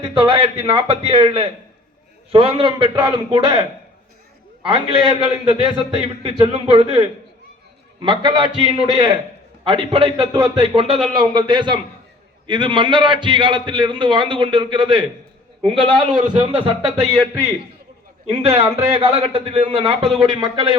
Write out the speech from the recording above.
1947 சுதந்திரம் பெற்றாலும் கூட ஆங்கிலேயர்கள் இந்த தேசத்தை விட்டு செல்லும் பொழுது மக்களாட்சியினுடைய அடிப்படை தத்துவத்தை கொண்டதல்ல உங்கள் தேசம், இது மன்னராட்சி காலத்தில் இருந்து வாழ்ந்து கொண்டிருக்கிறது. உங்களால் ஒரு சிறந்த சட்டத்தை இயற்றி இந்த அன்றைய காலகட்டத்தில் இருந்த 40 கோடி மக்களை.